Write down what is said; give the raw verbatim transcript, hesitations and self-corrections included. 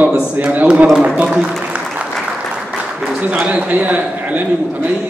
بس يعني أول مرة نلتقي. الأستاذ علاء الحقيقة إعلامي متميز.